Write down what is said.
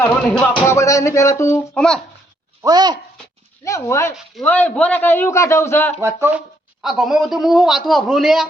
નહીં વાપરવા બધા એને પેલા તું અમાર ઓય. લે ઓય ઓય, ભોરે કઈ એવું કા જવું છે? વાત કહું, આ ગામમાં બધું હું વાતો વાપરું લે.